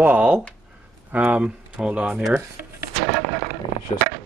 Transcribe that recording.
Wall. Hold on here. Let me just.